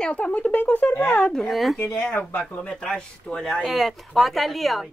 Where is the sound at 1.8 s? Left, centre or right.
Centre.